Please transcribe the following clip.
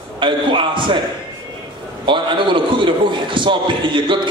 Ay ku aaseen oo aan aniguna ku iri ruuxi ka soo bixiya godka.